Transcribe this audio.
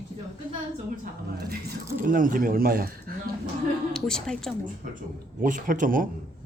진짜 끝나는 점을 잘 알아야 돼. 자꾸. 끝나는 점이 얼마야? 58.5. 58.5. 58.5?